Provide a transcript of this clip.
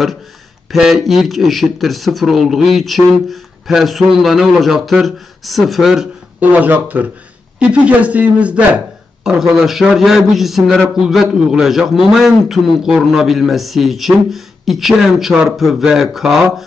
P ilk eşittir 0 olduğu için P sonda ne olacaktır? 0 olacaktır. İpi kestiğimizde arkadaşlar yay bu cisimlere kuvvet uygulayacak. Momentumun korunabilmesi için 2m çarpı VK.